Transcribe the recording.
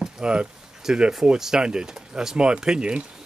to the Ford standard. That's my opinion.